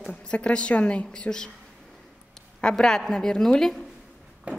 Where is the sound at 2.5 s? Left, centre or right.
Centre.